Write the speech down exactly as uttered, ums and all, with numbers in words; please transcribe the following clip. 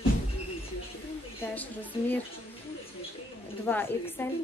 Теж розмір два ікс ель.